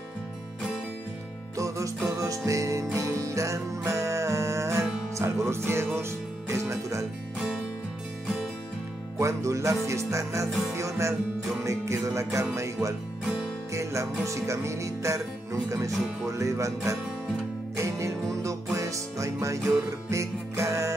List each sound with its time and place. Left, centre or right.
2.0 s music: right
6.5 s speech: right
9.2 s music: right